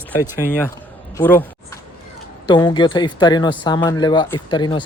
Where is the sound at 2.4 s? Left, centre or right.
Centre.